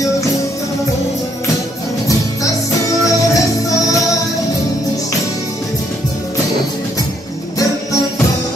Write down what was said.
따스한 햇살.